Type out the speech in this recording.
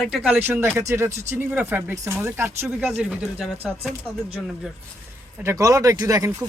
একটা কালেকশন দেখাচ্ছি, এটা হচ্ছে চিনিগুড়া ফ্যাব্রিক্সের মধ্যে কাটছবি কাজের ভিতরে যারা চাচ্ছেন তাদের জন্য। এটা গলাটা একটু দেখেন, খুব।